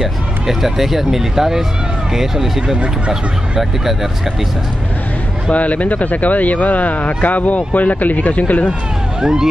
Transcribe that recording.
Estrategias militares, que eso les sirve mucho para sus prácticas de rescatistas. Para el evento que se acaba de llevar a cabo, ¿cuál es la calificación que le dan? Un